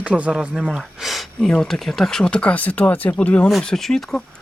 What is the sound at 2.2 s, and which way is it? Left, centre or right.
Speech, centre.